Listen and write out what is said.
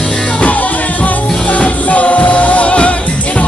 Bless the Lord.